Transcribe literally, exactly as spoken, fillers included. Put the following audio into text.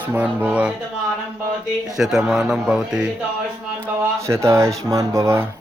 Ayushman Bhava. Shatamanam Bhavati. Shatamanam Bhavati. శతాయుష్మాన్ Bhava. శతాయుష్మాన్ Bhava.